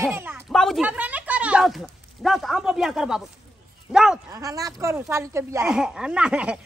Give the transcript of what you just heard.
बाबूजी झगड़ा नहीं करो। जाओ जाओ, हम बियाह कर बाबू, जाओ। अहाँ नाच करू साली के बियाह। ना।